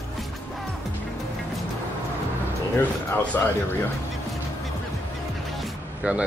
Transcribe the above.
And here's the outside area. Got a nice